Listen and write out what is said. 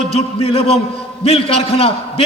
Jute mill এবং মিল কারখানা।